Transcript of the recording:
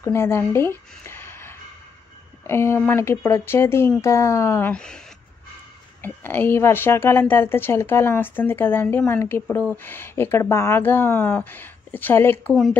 చేసుకునేదండి. మనకి ఇప్పుడు వచ్చేది ఇంకా ఈ వర్షాకాలం తర్వాత చలికాలం వస్తుంది కదండి. మనకి ఇప్పుడు ఇక్కడ బాగా చలి ఎక్కువ ఉంటుంది.